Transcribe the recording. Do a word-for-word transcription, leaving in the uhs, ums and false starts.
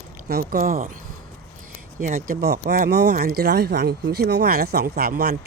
แล้วก็ อยากจะบอกว่าเมื่อวานจะเล่าให้ฟัง ไม่ใช่เมื่อวานละสองสามวัน